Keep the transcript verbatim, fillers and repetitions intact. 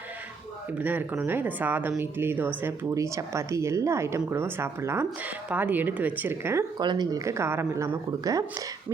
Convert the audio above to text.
இப்படி தான் இருக்கணுங்க. இதை சாதம், இட்லி, தோசை, பூரி, சப்பாத்தி எல்லா ஐட்டம் கூடவும் சாப்பிட்லாம். பாதி எடுத்து வச்சுருக்கேன் குழந்தைங்களுக்கு காரம் இல்லாமல் கொடுக்க.